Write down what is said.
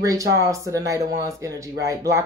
Ray Charles to the Knight of Wands energy, right? Block.